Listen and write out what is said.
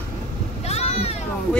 We